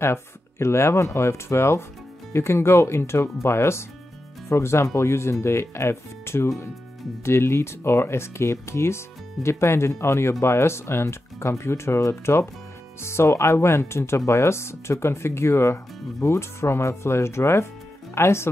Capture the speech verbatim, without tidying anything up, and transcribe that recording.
F eleven or F twelve. You can go into BIOS, for example using the F two delete or escape keys, depending on your BIOS and computer or laptop. So I went into BIOS to configure boot from a flash drive. I